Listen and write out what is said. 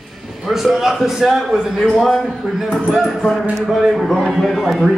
We're gonna start off the set with a new one. We've never played in front of anybody. We've only played it like 3